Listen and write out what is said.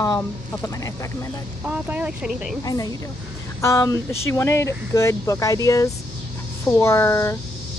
I'll put my knife back in my bag. Oh, but I like shiny things. I know you do. She wanted good book ideas for